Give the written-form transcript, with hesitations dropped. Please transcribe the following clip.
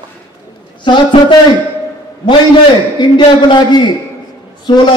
साथसाथै मैले इन्डियाको लागि 16।